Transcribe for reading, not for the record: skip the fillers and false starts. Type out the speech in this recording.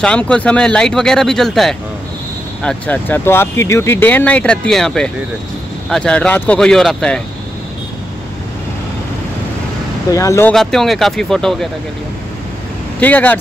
शाम को समय लाइट वगैरह भी जलता है? हाँ। अच्छा, तो आपकी duty day and night रहती है यहाँ पे? डे रहती है। अच्छा, रात को कोई और आता है। तो यहाँ लोग आते होंगे काफ़ी फ़ोटो वगैरह के लिए। ठीक है गार्ड।